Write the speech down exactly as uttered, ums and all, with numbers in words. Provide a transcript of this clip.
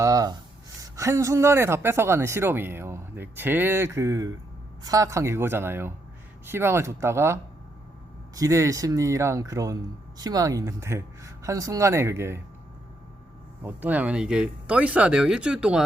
한순간에 다 뺏어가는 실험이에요. 근데 제일 그 사악한 게 그거잖아요. 희망을 줬다가 기대의 심리랑 그런 희망이 있는데 한순간에 그게 어떠냐면 이게 떠 있어야 돼요. 일주일 동안.